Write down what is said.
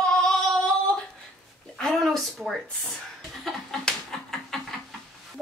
I don't know sports.